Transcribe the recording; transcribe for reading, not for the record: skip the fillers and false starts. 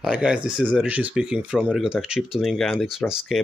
Hi guys, this is Richie speaking from Rigotec Chip Tuning and Express K.